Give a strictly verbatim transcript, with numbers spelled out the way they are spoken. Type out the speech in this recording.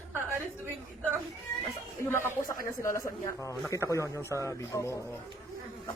Aarestuhin kita. Mas, yumakap po sa kanya si Lola Sonia. Oh, nakita ko yon yung sa video mo. Oo.